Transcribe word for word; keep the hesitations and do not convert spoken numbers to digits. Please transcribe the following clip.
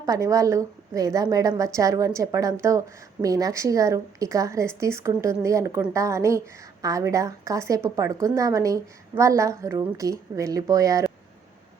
పనివాళ్ళు వేదా మేడం వచ్చారు అని చెప్పడంతో మీనాక్షి గారు ఇక రెస్ట్ తీసుకుంటుంది అనుకుంటా అని ఆవిడ కాసేపు పడుకుందామని వాళ్ళ రూమ్కి వెళ్ళిపోయారు.